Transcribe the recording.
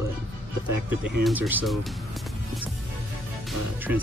But the fact that the hands are so